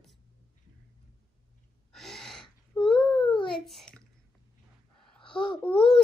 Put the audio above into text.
Ooh, it's ooh.